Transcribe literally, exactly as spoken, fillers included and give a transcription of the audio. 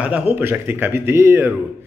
Guarda-roupa, já que tem cabideiro.